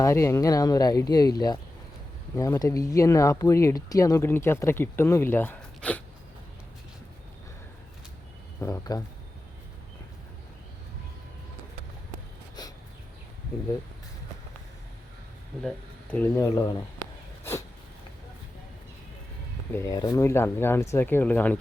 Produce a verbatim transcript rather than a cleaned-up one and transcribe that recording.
കാര്യം എങ്ങനെയാണെന്നൊരു ഐഡിയ ഇല്ല. ഞാൻ മറ്റേ V N app വഴി എഡിറ്റ് ചെയ്യാൻ നോക്കിയിട്ട് എനിക്ക് അത്ര കിട്ടുന്നുമില്ല. നോക്കാം. ഇത് ഇവിടെ തെളിഞ്ഞ വെള്ളമാണ്. വേറെ ഒന്നുമില്ല, അന്ന് കാണിച്ചതൊക്കെ ഉള്ളു. കാണിക്കാൻ.